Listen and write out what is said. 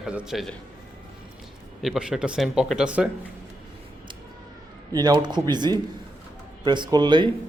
দেখা যাচ্ছে। এই যে এই পাশে একটা সেম পকেট আছে। ইন আউট খুব ইজি, প্রেস করলেই।